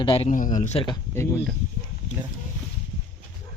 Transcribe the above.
Direct नका घालू sir का, एक मिनटं जरा.